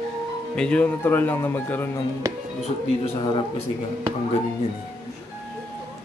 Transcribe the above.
Medyo natural lang na magkaroon ng gusot dito sa harap kasi nga pang ganun yan eh.